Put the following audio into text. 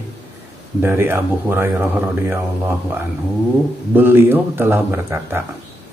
Dari Abu Hurairah radhiyallahu anhu, beliau telah berkata,